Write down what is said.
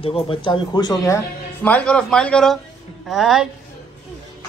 देखो बच्चा भी खुश हो गया है। स्माइल करो, स्माइल करो।